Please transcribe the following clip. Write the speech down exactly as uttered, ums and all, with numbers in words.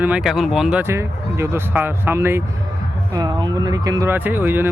Mic এখন বন্ধ আছে, যেহেতু সামনেই অঙ্গনওয়াড়ি কেন্দ্র আছে, ওই জন্য।